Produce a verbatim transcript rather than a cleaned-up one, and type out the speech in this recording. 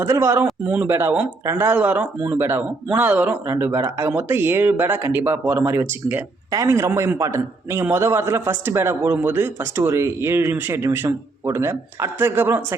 முதல் வாரம் மூணு பேடாவும், ரெண்டாவது வாரம் மூணு பேடாவும், மூணாவது வாரம் ரெண்டு பேடா, ஆக மொத்தம் ஏழு பேடா கண்டிப்பாக போகிற மாதிரி வச்சுக்கோங்க. டைமிங் ரொம்ப இம்பார்ட்டன்ட். நீங்கள் மொதல் வாரத்தில் ஃபஸ்ட்டு பேடா போடும்போது ஃபஸ்ட்டு ஒரு ஏழு நிமிஷம் எட்டு நிமிஷம் போடுங்க. அடுத்ததுக்கப்புறம்.